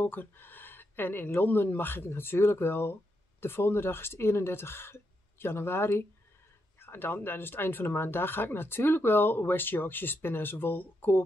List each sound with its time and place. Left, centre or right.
0.0 s speech: left